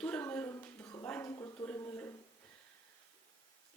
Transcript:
Культури миру, виховання культури миру.